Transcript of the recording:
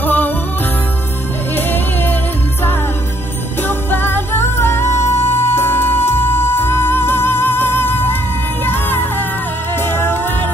Oh, in time you'll find a way. Yeah.